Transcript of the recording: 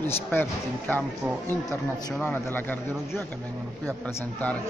Gli esperti in campo internazionale della cardiologia che vengono qui a presentare.